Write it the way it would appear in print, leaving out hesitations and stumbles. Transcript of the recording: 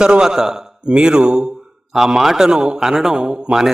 తరువాత మీరు ఆ మాటను అనడం మానే.